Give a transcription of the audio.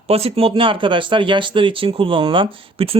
Basit mod ne arkadaşlar? Yaşlılar için kullanılan bütün